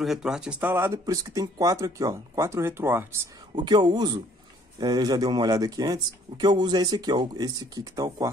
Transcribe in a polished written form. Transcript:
RetroArch instalado, por isso que tem quatro aqui, ó, quatro RetroArchs. O que eu uso, eu já dei uma olhada aqui antes, o que eu uso é esse aqui, ó, esse aqui que tá o quarto.